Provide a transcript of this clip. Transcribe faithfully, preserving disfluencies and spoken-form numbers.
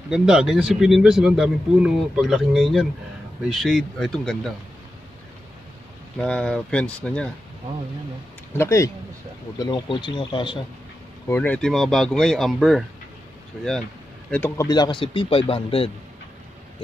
Ganda, ganyan si Filinvest, no? Ang daming puno. Paglaki ngayon yan, may shade. Ay, itong ganda. Na fence na niya. Oh, yan oh. Laki. O, dalawang kotse nga kasha. Corner, ito yung mga bago ngayon, amber. So, yan. Itong kabila kasi P five hundred.